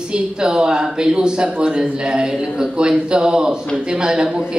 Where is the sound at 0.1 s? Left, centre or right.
Right.